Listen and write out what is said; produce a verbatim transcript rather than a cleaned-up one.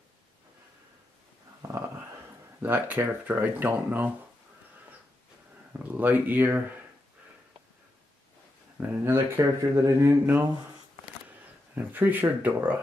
Uh, that character I don't know. Lightyear. And another character that I didn't know. And I'm pretty sure Dora.